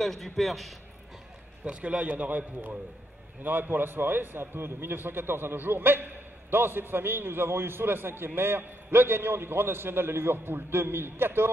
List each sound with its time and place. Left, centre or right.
0.0 s a man's voice: centre
1.6 s a man's voice: right